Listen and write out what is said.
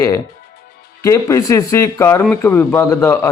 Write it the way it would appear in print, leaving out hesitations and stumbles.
KPCC ಕಾರ್ಮಿಕ ವಿಭಾಗದ.